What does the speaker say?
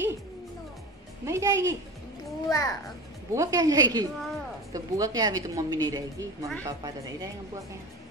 नहीं जाएगी? बुआ। बुआ के यहाँ जाएगी? हाँ। तो बुआ के यहाँ भी तो मम्मी नहीं रहेगी, मम्मी पापा तो नहीं रहेंगे बुआ के यहाँ।